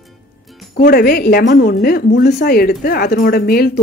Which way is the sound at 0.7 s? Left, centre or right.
Left.